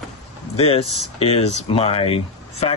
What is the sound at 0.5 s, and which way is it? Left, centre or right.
Speech, centre.